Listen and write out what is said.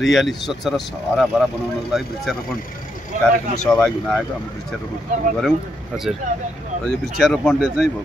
हरियाली स्वच्छ र हराभरा बनाउनको लागि वृक्षारोपण कार्यक्रममा सहभागी हुन आएको। हामी वृक्षारोपण गऱ्यौँ। हजुर। र यो वृक्षारोपणले चाहिँ।